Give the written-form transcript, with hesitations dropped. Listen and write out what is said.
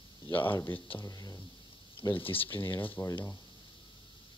Jag arbetar väldigt disciplinerat varje dag.